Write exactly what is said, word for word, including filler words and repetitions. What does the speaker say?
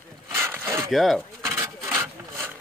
Way to go.